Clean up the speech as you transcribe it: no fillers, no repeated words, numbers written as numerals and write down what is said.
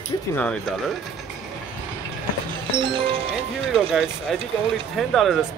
$1,500. And here we go, guys. I did only $10.